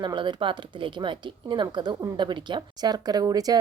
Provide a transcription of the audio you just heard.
നമ്മളതൊരു പാത്രത്തിലേക്ക് മാറ്റി. ഇനി നമുക്കത് ഉണ്ട പിടിക്കാം. ശർക്കര കൂടി.